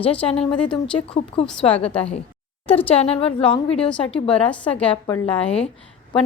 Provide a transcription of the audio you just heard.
माझ्या चॅनलमध्ये तुमचे खूप खूप स्वागत आहे. तर चॅनलवर लाँग व्हिडिओसाठी बराचसा गॅप पडला आहे, पण.